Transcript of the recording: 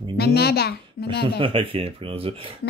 Moneta. Moneta. I can't pronounce it.